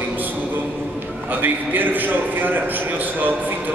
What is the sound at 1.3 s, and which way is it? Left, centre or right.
A man's voice, right.